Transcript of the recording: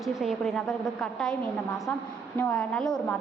செய்யக்கூடிய நபர்களுக்கு கட்டாயம் இந்த மாதம் நல்ல ஒரு மாதம்.